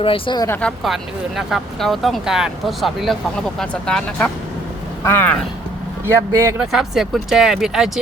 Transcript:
Riser นะครับก่อนอื่นนะครับ เราต้องการทดสอบในเรื่องของระบบการสตาร์ทนะครับ เหยียบเบรกนะครับ เสียบกุญแจบิด IGR.